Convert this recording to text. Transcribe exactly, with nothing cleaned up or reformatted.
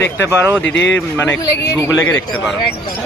দেখতে পারো দিদির মানে গুগলে গিয়ে গুগলে গিয়ে দেখতে পারো। একদম।